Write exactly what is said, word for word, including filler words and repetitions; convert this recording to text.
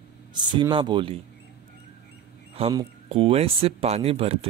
सीमा बोली, हम कुएं से पानी भरते।